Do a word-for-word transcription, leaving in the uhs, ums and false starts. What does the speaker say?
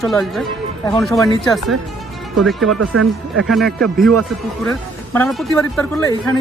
চলে আসবে। এখন সবাই নিচে আছে। তো দেখতে পাচ্ছেন এখানে একটা ভিউ আছে পুকুরের, মানে আমরা প্রতিবার ইফতার করলে এখানে।